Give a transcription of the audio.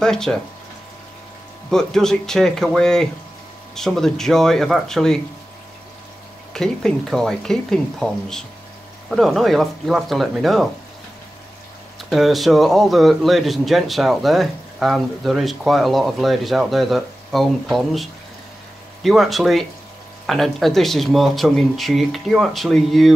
Better. But does it take away some of the joy of actually keeping koi, keeping ponds? I don't know, you'll have to let me know. So all the ladies and gents out there, and there is quite a lot of ladies out there that own ponds, do you actually, and this is more tongue-in-cheek, do you actually